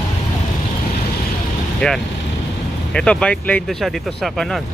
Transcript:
Yan. Ito bike lane to siya dito sa kanan.